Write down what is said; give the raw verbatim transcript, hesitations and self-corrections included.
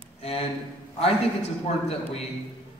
And I think it's important that we